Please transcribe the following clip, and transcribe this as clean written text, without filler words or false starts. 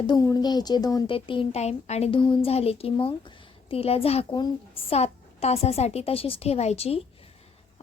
धुवून घ्यायचे 2 ते 3 टाईम आणि धुवून झाले की मग तिला झाकून 7 तासासाठी तशीच ठेवायची.